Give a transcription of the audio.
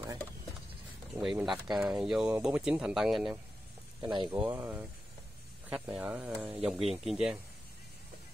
Đấy. Chuẩn bị mình đặt vô 49 Thành Tân anh em. Cái này của khách này ở Dòng Ghiền, Kiên Giang.